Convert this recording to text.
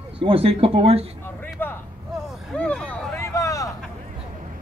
You want to say a couple words? Arriba! Arriba!